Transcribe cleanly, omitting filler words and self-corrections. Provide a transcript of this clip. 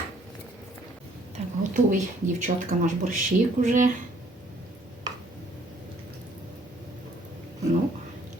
Так, готовий, дівчатка, наш борщик уже. Ну.